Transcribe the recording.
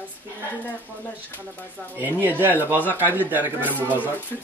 ئێ نییە دا لە بازاڕ قابلت دارەکە بەرم بۆ بازاڕ.